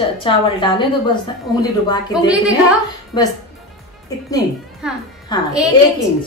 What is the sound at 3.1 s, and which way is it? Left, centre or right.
Speech, centre.